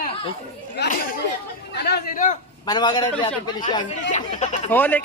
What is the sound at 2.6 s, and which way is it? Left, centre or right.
Speech, centre.